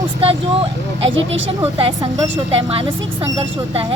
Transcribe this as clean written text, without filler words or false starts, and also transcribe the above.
उसका जो एजिटेशन होता है, संघर्ष होता है, मानसिक संघर्ष होता है।